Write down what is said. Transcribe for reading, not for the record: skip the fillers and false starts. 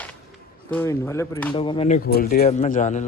तो इन वाले परिंदों को मैंने खोल दिया, अब मैं जाने।